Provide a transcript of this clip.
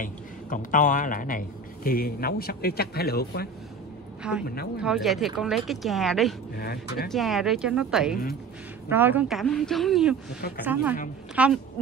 Còn to là cái này thì nấu xong chắc phải lượt quá. Thôi, mình nấu thôi vậy thì con lấy cái chà đi. À, cái chà đi cho nó tiện. Ừ. Rồi con cảm ơn chú nhiều. Xong rồi. Không? Không.